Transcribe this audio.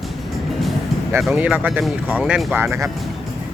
แต่ตรงนี้เราก็จะมีของแน่นกว่านะครับ